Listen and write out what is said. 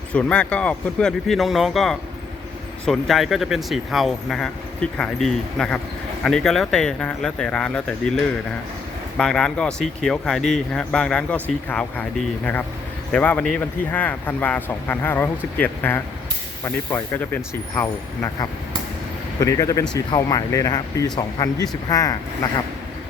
ส่วนมากก็เพื่อนๆพี่ๆน้องๆก็ สนใจก็จะเป็นสีเทานะฮะที่ขายดีนะครับ อันนี้ก็แล้วแต่นะฮะแล้วแต่ร้านแล้วแต่ dealer นะฮะ บางร้านก็สีเขียวขายดีนะฮะบางร้านก็สีขาวขายดีนะครับ แต่ว่าวันนี้วันที่5ธันวา2567นะฮะ วันนี้ปล่อยก็จะเป็นสีเทานะครับ ตัวนี้ก็จะเป็นสีเทาใหม่เลยนะฮะปี 2025 นะครับ